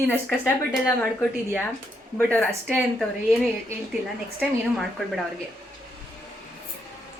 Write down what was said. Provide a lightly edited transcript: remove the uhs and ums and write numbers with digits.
ನೀನು ಅಷ್ಟು ಕಷ್ಟಪಟ್ಟೆಲ್ಲ ಮಾಡ್ಕೊಟ್ಟಿದ್ಯಾ, ಬಟ್ ಅವ್ರು ಅಷ್ಟೇ ಅಂತವ್ರೆ, ಏನು ಹೇಳ್ತಿಲ್ಲ. ನೆಕ್ಸ್ಟ್ ಟೈಮ್ ಏನು ಮಾಡ್ಕೊಡ್ಬೇಡ ಅವ್ರಿಗೆ.